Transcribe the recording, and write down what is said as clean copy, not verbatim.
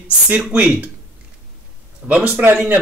circuito. Vamos para a linha.